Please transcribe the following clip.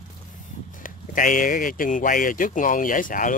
Cái cây chân quay trước ngon dễ sợ luôn.